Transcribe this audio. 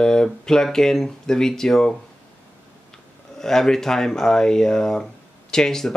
Plug in the video every time I change the